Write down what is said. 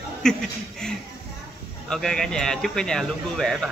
Ok cả nhà, chúc cả nhà luôn vui vẻ và.